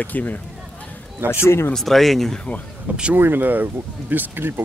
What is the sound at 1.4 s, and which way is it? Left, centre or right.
Speech, left.